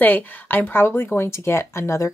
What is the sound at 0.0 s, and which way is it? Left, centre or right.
Speech, left.